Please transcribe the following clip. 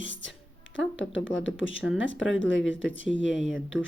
Тобто була допущена несправедливість до цієї.